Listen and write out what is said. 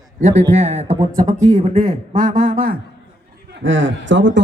อย่าไปแพ้ตำบลสามัคคีเพิ่นเด้มามามา สอบต.